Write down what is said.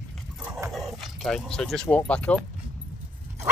Okay, so just walk back up.